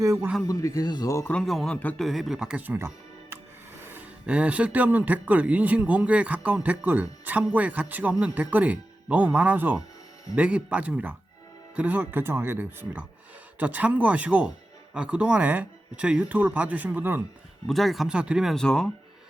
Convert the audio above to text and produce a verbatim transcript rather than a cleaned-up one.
교육을 한 분들이 계셔서 그런 경우는 별도의 회비를 받겠습니다. 에, 쓸데없는 댓글, 인신공격에 가까운 댓글, 참고의 가치가 없는 댓글이 너무 많아서 맥이 빠집니다. 그래서 결정하게 되었습니다. 자, 참고하시고 아, 그동안에 제 유튜브를 봐주신 분들은 무지하게 감사드리면서.